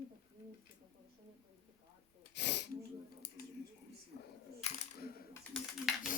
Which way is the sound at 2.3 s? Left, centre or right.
Left.